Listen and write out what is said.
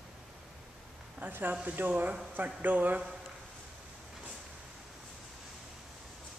That's out the door, front door.